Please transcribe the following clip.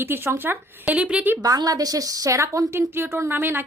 সংসার। সেলিব্রিটি বাংলাদেশের সেরা কন্টেন্ট ক্রিয়েটর নামে।